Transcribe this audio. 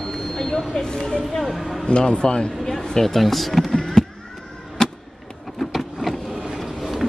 Are you okay? Do you need any help? No, I'm fine. Yeah, thanks.